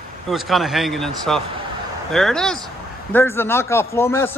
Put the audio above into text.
It was kind of hanging and stuff. There it is. There's the knockoff Flowmaster.